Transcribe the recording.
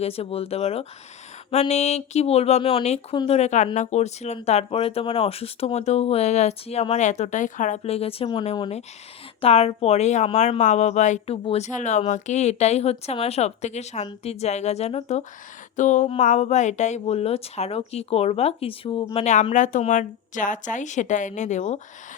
গেছে বলতে পারো। মানে কি বলবো, আমি অনেকক্ষণ ধরে কান্না করছিলাম, তারপরে তো মানে অসুস্থ মতোও হয়ে গেছি, আমার এতটাই খারাপ লেগেছে মনে মনে। তারপরে আমার মা বাবা একটু বোঝালো আমাকে, এটাই হচ্ছে আমার সবথেকে শান্তির জায়গা জানো তো। তো মা বাবা এটাই বললো, ছাড়ো কী করবা কিছু, মানে আমরা তোমার যা চাই সেটা এনে দেবো।